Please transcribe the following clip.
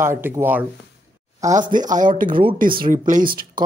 Aortic valve. As the aortic root is replaced,